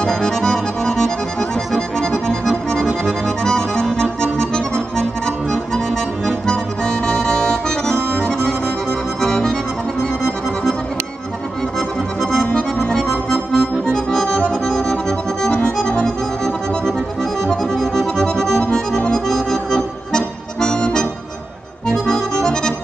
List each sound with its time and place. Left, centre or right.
0.0 s accordion: centre
2.0 s music: centre
3.1 s accordion: centre
9.2 s music: centre
12.4 s accordion: centre